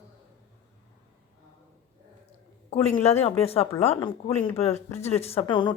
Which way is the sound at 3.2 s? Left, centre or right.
Left.